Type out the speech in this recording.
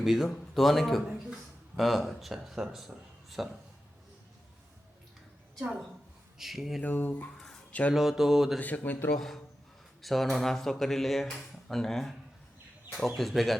બીજું તો નાખ્યું? હા, અચ્છા, સરસ સરસ સરસ. ચાલો. ચલો ચલો, તો દર્શક મિત્રો, સવારનો નાસ્તો કરી લઈએ અને ઓફિસ ભેગા.